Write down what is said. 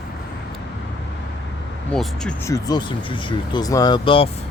Мост чуть-чуть, зовсім чуть-чуть. Хто знає DAF.